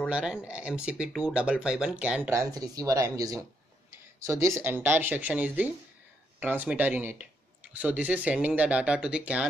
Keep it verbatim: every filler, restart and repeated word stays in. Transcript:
And M C P two five five one C A N transceiver I am using. So this entire section is the transmitter unit. So this is sending the data to the C A N.